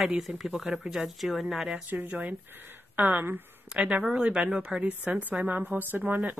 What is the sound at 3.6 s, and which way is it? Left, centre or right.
Speech, centre.